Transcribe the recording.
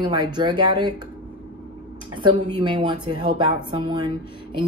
Like drug addict. Some of you may want to help out someone and